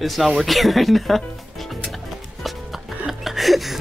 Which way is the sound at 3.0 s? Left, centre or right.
Centre.